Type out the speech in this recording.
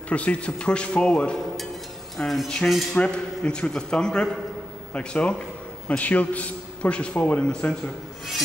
Proceed to push forward and change grip into the thumb grip, like so. My shield pushes forward in the center.